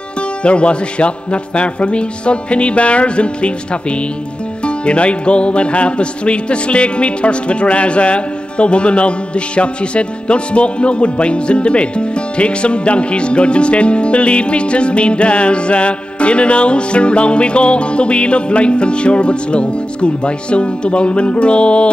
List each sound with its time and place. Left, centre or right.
0.4 s music: left
4.6 s music: left